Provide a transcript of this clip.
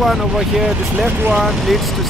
One over here, this left one leads to